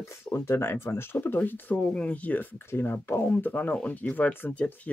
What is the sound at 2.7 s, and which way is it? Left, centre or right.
Speech, left.